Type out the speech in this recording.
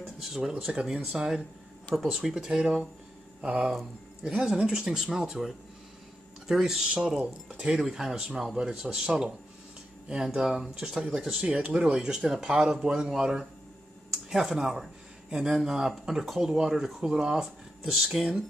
This is what it looks like on the inside. Purple sweet potato. It has an interesting smell to it. A very subtle potatoey kind of smell, but it's a subtle. And just thought you'd like to see it. Literally just in a pot of boiling water, half an hour. And then under cold water to cool it off. The skin.